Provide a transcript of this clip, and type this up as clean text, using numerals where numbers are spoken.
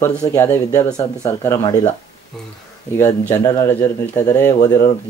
ಸ್ಪರ್ಧಿಸೋಕೆ ಯಾವುದೇ ವಿದ್ಯಾಭ್ಯಾಸ ಅಂತ ಸರ್ಕಾರ ಮಾಡಿಲ್ಲ. ಈಗ ಜನರಲ್ ನಾಲೆಜರ್ ನಿಲ್ತಾ ಇದ್ದಾರೆ, ಓದಿರೋರು.